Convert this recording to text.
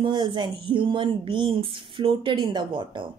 Animals and human beings floated in the water.